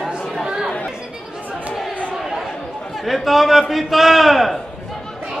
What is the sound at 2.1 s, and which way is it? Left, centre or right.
Chatter, centre.